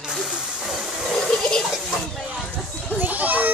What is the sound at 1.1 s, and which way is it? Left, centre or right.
Toilet flush, centre.